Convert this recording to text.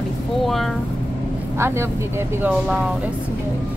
4. I never get that big old log. That's too much.